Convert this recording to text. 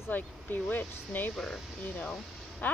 Like Bewitched neighbor, you know.